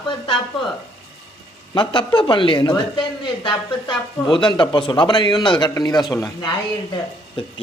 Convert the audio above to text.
தப்பு. நான் தப்பே பண்ணலையே. என்ன? புதன் தப்பு தப்பு. புதன் தப்பாக சொல்கிறேன். அப்புறம் நீ என்ன அது கரெக்டாக நீ தான் சொல்ல. ஞாயிறு.